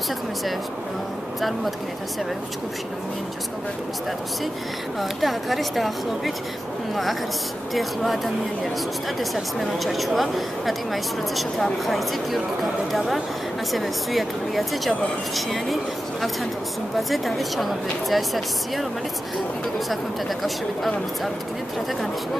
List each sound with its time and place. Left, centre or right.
5.0 s a woman's voice: centre
7.7 s a woman's voice: centre
9.2 s a woman's voice: centre
20.4 s a woman's voice: centre